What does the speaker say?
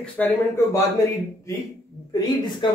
Experiment को बाद में रीडिस्कवर।